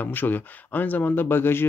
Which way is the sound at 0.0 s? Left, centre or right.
Left.